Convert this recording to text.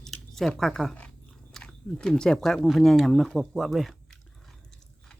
แซ่บคักค่ะ จิ้มแซ่บคัก มันพญายำนะ ควบๆ เลย